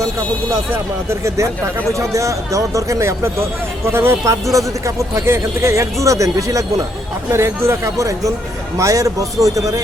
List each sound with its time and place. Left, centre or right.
1.9 s speech: right
3.8 s speech: right
4.5 s speech: right